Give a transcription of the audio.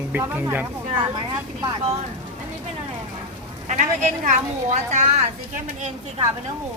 บิ๊กทองยักษ์ 3 ไม้ 50 บาท อันนี้เป็นอะไรคะ อันนั้นเป็นเอ็นขาหมูอะจ้าสีเข้มเป็นเอ็นสีขาวเป็นเนื้อหมู